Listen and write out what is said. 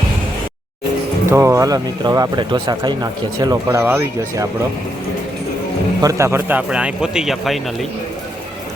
તો હાલો મિત્રો, હવે આપણે ઢોસા ખાઈ નાખીએ. છેલ્લો પડાવ આવી ગયો છે આપણો. ફરતા ફરતા આપણે અહીં પહોંચી ગયા ફાઇનલી.